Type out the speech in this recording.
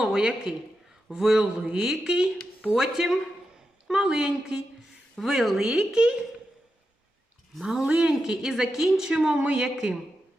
Який? Великий, потім маленький. Великий, маленький. І закінчимо ми яким?